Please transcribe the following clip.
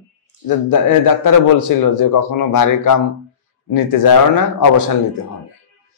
ডাক্তারে বলছিল যে কখনো ভারী কাম নিতে যাও না, অবসর নিতে হবে।